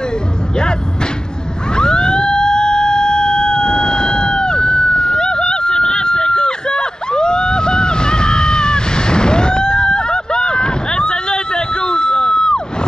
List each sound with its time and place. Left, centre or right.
1.8 s emergency vehicle: left